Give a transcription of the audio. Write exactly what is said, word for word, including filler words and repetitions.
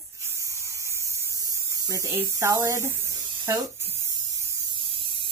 With a solid coat.